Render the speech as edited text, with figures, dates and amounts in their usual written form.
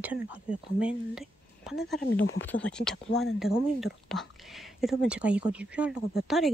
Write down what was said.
괜찮은 가격에 구매했는데 파는 사람이 너무 없어서 진짜 구하는데 너무 힘들었다. 여러분, 제가 이거 리뷰하려고 몇 달을.